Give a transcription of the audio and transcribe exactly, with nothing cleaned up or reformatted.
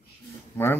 Mine.